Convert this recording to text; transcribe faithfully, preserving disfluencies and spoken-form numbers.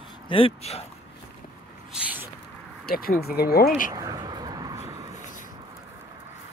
Nope. Step over the wall.